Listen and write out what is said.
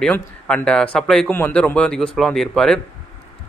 முடியும். அண்ட் சப்ளைக்கும் வந்து ரொம்ப வந்து யூஸ்ஃபுல்லாக வந்து இருப்பார்.